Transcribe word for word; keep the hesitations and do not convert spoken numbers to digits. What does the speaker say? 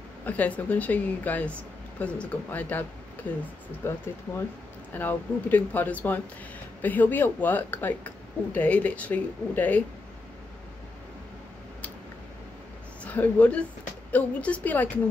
Okay, so I'm gonna show you guys presents I got my dad because it's his birthday tomorrow, and I will be doing party tomorrow, but he'll be at work like all day, literally all day. So we'll just, it will just be like a